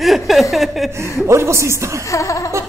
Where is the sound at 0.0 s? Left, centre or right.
Centre.